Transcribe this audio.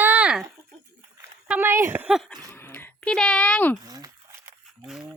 ทำไม พี่แดง